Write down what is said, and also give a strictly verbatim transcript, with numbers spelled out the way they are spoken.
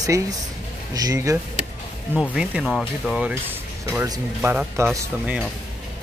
seis gigas, noventa e nove dólares. Celularzinho barataço também, ó.